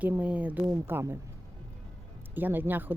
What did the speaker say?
Такими думками. Я на днях.